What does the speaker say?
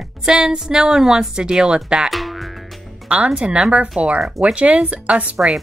since no one wants to deal with that. On to number 4, which is a spray.